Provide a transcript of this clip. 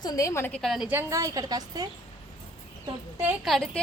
మనకి ఇక్కడ నిజంగా ఇక్కడికి వస్తే తొట్టే కడితే.